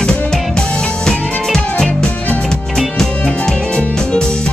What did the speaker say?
(no speech)